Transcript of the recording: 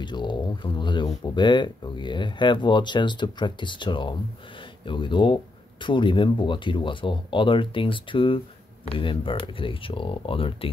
이죠. 형용사적 용법에 여기에 have a chance to practice처럼 여기도 to remember가 뒤로 가서 other things to remember 이렇게 되겠죠. Other things.